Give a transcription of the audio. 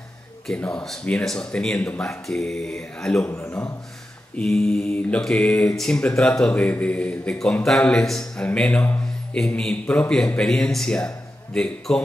Que nos viene sosteniendo más que alumno, ¿no? Y lo que siempre trato de contarles, al menos, es mi propia experiencia de cómo.